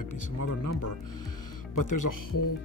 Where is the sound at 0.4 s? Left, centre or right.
Left.